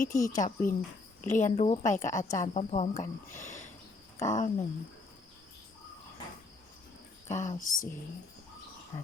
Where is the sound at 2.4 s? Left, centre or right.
Left.